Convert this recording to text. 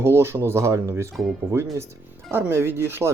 Оголошено загальну військову повинність, армія відійшла.